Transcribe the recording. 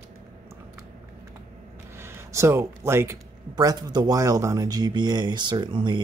So, like, Breath of the Wild on a GBA certainly